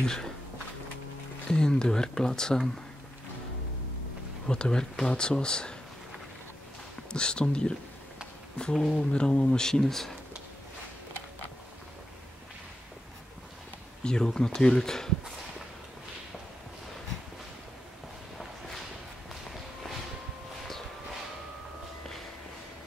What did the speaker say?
Hier in de werkplaats aan. Wat de werkplaats was. Er stond hier vol met allemaal machines. Hier ook natuurlijk.